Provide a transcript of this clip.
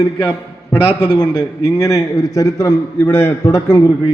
അനുവദിക്കപ്പെടാത്തത് കൊണ്ട് ഇങ്ങനെ ഒരു ചരിത്രം ഇവിടെ തുടക്കം കുറിക്കുക.